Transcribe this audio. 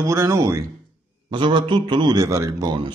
Pure noi, ma soprattutto lui deve fare il bonus.